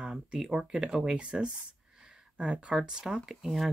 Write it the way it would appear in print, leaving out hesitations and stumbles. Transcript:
The Orchid Oasis cardstock, and